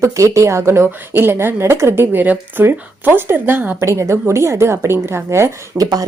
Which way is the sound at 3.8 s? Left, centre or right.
Right.